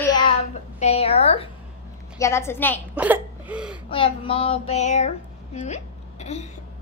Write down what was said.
We have Bear. Yeah, that's his name. We have Mama Bear.